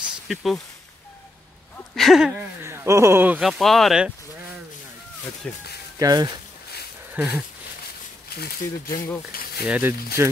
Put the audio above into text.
People. Oh, Qatar, hè. Very nice. Geil. You see the jungle? Yeah, the jungle.